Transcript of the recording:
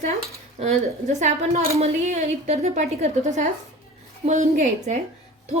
जसं आपण नॉर्मली इतर धपाटी करतो तसाच मळून घ्यायचा आहे.